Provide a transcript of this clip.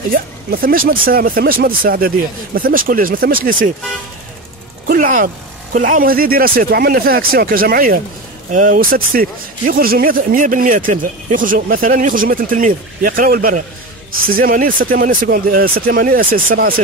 ما ثماش مدرسه، ما ثماش مدرسه اعدادية، ما ثماش collège، ما ثماش lycée. كل عام كل عام، وهذه دراسات وعملنا فيها اكسيون كجمعية و statistiques، يخرجوا 100% تلامذه، يخرجوا مثلا يخرجوا 200 تلميذ يقراوا لبرا sixième année، septième année seconde، septième année SS 7.